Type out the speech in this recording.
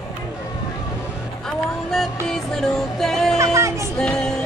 I won't let these little things slip.